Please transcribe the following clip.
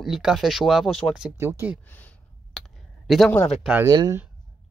Li ka fè show avè w si w aksepte, ok. Li te rankontre avèk Carel.